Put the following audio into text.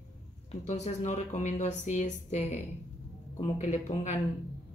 Entonces no recomiendo así, como que le pongan.